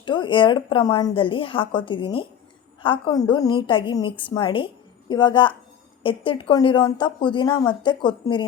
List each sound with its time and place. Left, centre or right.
0.0 s a woman's voice: left